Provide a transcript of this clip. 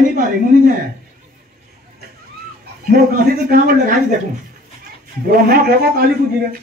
ନି ପାରେ, ମୁଇଁ ନି ଯାଏ। ମୋର୍ କାନ୍ଥି କାଁ ବୋଲି ଲେଖା ହେଇଛି ଦେଖୁନ୍। ବ୍ରହ୍ମ ଠକ କାଲି ପୂଜିବେ।